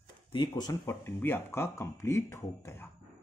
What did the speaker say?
तो ये क्वेश्चन 14 भी आपका कंप्लीट हो गया।